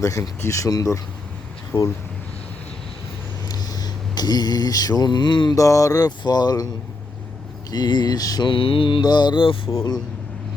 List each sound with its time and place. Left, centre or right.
0.0 s a sound: left
1.7 s speech: left
3.5 s mantra: left
5.5 s a sound: left
7.7 s speech: left
8.4 s mantra: left